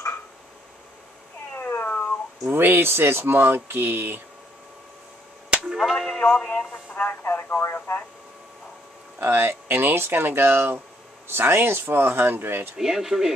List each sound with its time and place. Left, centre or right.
1.9 s cat: left
2.4 s speech: right
5.8 s a sound: centre
6.1 s radio: left
7.2 s radio: left
9.2 s speech: right
12.7 s speech: centre